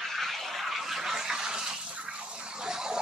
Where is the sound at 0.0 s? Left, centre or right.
Centre.